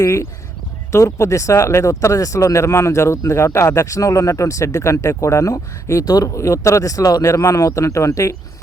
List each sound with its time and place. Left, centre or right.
0.9 s speech: left